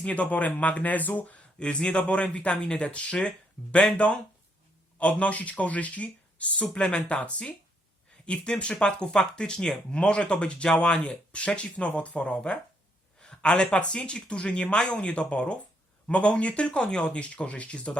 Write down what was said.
Z niedoborem magnezu, z niedoborem witaminy D3 będą odnosić korzyści z suplementacji i w tym przypadku faktycznie może to być działanie przeciwnowotworowe, ale pacjenci, którzy nie mają niedoborów, mogą nie tylko nie odnieść korzyści z